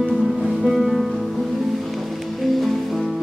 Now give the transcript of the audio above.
(no speech)